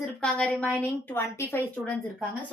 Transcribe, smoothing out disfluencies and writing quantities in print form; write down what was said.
இருக்காங்க? Remaining 25 students இருக்காங்க.